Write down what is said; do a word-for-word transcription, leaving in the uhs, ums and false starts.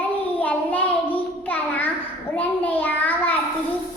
எல்லை அடிக்கலாம், உருண்டையாக பிடி.